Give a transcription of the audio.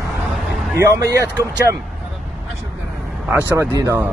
يوميتكم كم؟ 10 دراهم. 10 دينار.